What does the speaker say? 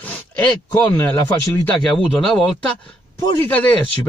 E con la facilità che ha avuto una volta può ricaderci.